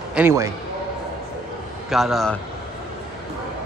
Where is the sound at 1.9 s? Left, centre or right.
Centre.